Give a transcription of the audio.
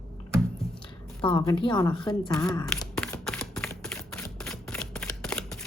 ต่อกันที่ Oracle จ้า